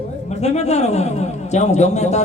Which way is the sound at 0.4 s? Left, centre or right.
Left.